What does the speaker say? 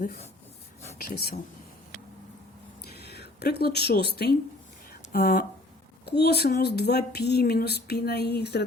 Чисел. Приклад шостий. Косинус 2π мінус π на х.